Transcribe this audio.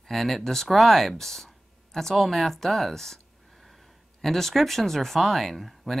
And it describes. That's all math does. And descriptions are fine when